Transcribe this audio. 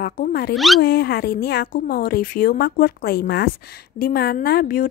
Aku Marini W. Hari ini aku mau review Mugwort Clay Mask, di mana.